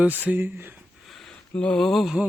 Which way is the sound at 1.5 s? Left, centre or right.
Left.